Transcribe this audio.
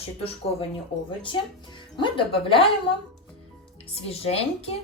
Тушковані овочі ми додаємо свіженькі.